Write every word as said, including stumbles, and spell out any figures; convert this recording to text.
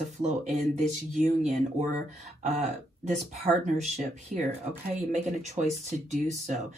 To flow in this union or uh, this partnership here, okay? You're making a choice to do so.